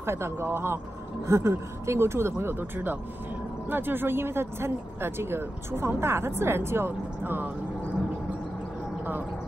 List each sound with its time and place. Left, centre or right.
0.0 s speech: right